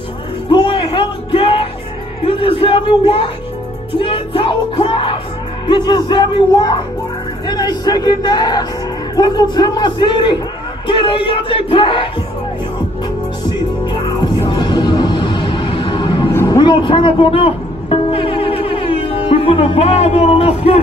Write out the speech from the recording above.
Blowing hella gas, bitches everywhere. Twin tower crash, bitches everywhere. And they shaking ass. Welcome to my city. Get a young they pass. City. We gon' turn up on them. We put the vibe on them. Let's get it.